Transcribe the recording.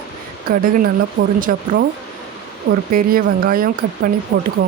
கடுகு நல்லா பொரிஞ்ச அப்புறம் ஒரு பெரிய வெங்காயம் கட் பண்ணி போட்டுக்கோங்க.